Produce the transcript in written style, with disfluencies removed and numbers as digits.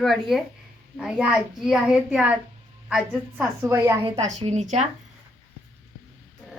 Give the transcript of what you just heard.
वाडी आहे. या आजी आहेत, या आजच सासूबाई आहेत अश्विनीच्या.